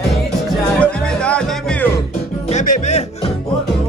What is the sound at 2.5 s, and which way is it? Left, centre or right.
Music, left.